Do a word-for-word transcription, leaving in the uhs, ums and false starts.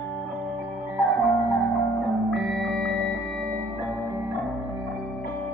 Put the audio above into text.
(no speech)